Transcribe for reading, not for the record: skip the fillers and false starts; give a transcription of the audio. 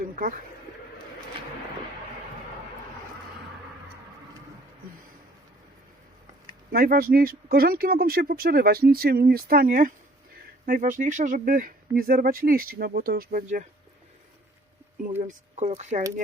Korzenkach. Najważniejsze, korzonki mogą się poprzerywać, nic się nie stanie. Najważniejsze, żeby nie zerwać liści, no bo to już będzie, mówiąc kolokwialnie,